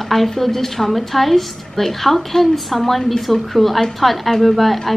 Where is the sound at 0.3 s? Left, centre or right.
Centre.